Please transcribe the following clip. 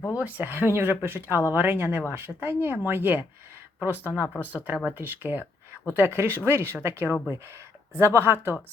Волосся, мені вже пишуть: "Алла, варення не ваше". Та ні, моє. Просто-напросто треба трішки, от як вирішив, так і роби. Забагато.